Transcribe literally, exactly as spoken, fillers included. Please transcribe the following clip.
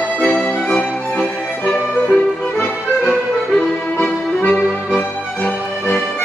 (no speech)